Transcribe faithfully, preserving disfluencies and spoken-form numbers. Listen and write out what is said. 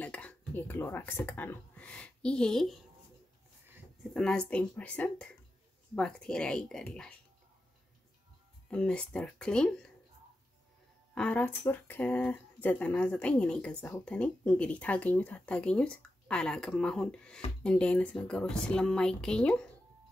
የክሎራክስ እቃ ነው ይሄ። ዘጠና ዘጠኝ percent ባክቴሪያ ይገላል። Mister Clean አራት ብር ከዘጠና ዘጠኝ ነው የገዛሁት እኔ። እንግዲህ ታገኙት አታገኙት አላቅም። አሁን እንዲህ አይነት ነገሮች ስለማይገኙ።